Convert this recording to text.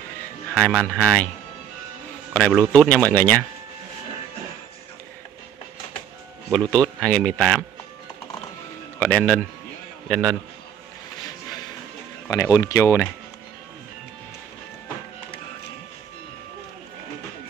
2 man 2. Con này Bluetooth nha mọi người nhé. Bluetooth 2018. Còn Denon. Con này Onkyo này.